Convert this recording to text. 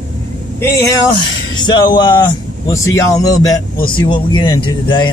Anyhow, so we'll see y'all in a little bit. We'll see what we get into today.